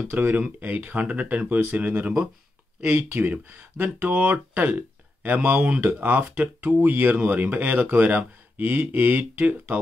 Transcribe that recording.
എത്ര വരും? 810% എന്ന് പറയുമ്പോൾ 80 വരും. Then total amount after 2 year എന്ന് പറയുമ്പോൾ ഏതൊക്കെ വരാം? ഈ 8